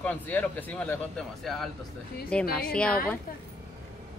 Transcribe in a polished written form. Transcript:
Considero que sí me la dejó demasiado alto usted. Sí, demasiado, pues.